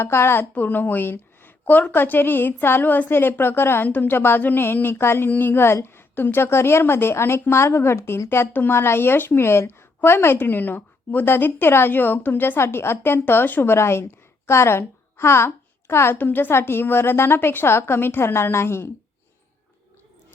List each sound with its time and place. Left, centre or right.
0.0 s a woman's voice: left